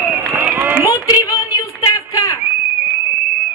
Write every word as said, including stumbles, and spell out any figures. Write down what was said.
Мутри вън и оставка!